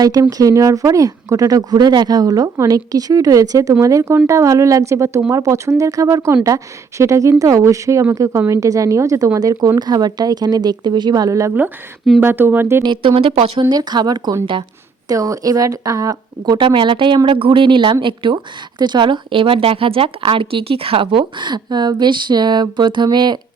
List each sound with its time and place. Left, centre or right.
0.0 s speech: right
12.2 s speech: right
12.8 s a woman's voice: right
15.0 s speech: right
16.6 s speech: right
18.8 s a woman's voice: right